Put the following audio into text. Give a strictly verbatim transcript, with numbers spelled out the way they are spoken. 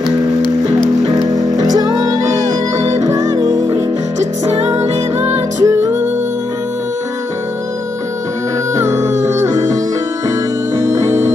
Don't need anybody to tell me the truth.